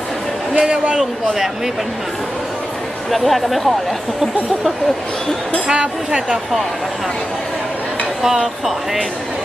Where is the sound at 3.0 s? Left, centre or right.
Centre.